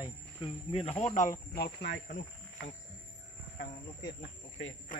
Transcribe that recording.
គឺមានរហូតដល់ផ្នែកខាងនោះខាងនោះទៀតណា។ OK។